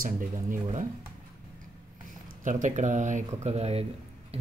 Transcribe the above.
అండి ఇవన్నీ కూడా. తర్వాత ఇక్కడ ఇంకొక.